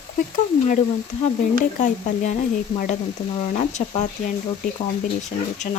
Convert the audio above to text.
ಕ್ವಿಕ್ಕಾಗಿ ಮಾಡುವಂತಹ ಬೆಂಡೆಕಾಯಿ ಪಲ್ಯನ ಹೇಗೆ ಮಾಡೋದಂತ ನೋಡೋಣ. ಚಪಾತಿ ಆ್ಯಂಡ್ ರೋಟಿ ಕಾಂಬಿನೇಷನ್ಗೂ ಚೆನ್ನಾಗಿ.